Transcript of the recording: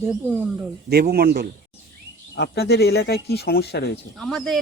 দেবু মণ্ডল। দেবু মণ্ডল। আপনাদের এলাকায় কি সমস্যা রয়েছে? আমাদের।